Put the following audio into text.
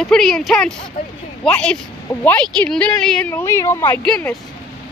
Pretty intense. White is literally in the lead. Oh my goodness.